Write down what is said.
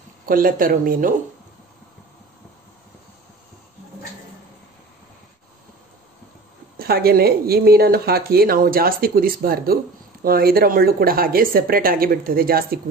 ಕೊಲ್ಲತ್ತರು ಮೀನು. ಹಾಗೆಯೇ ಈ ಮೀನನ್ನು ಹಾಕಿ ನಾವು ಜಾಸ್ತಿ ಕುದಿಸಬಾರ್ದು, ಇದರ ಮುಳ್ಳು ಕೂಡ ಹಾಗೆ ಸೆಪ್ರೇಟ್ ಆಗಿ ಬಿಡ್ತದೆ ಜಾಸ್ತಿ.